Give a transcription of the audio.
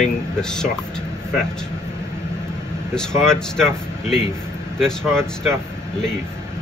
The soft fat. This hard stuff, leave. This hard stuff, leave.